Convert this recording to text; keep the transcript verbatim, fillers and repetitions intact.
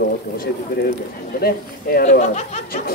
って教えてくれるんですけどもね、えー、あれは熟